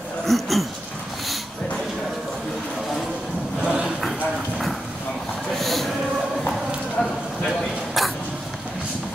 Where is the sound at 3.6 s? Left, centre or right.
Centre.